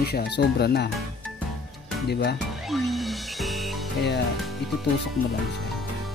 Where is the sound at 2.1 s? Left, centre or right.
Left.